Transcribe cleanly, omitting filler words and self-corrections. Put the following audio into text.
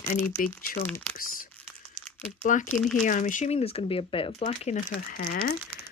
Any big chunks of black in here. I'm assuming there's going to be a bit of black in her hair.